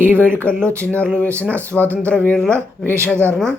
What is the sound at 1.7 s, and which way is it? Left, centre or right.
Speech, left.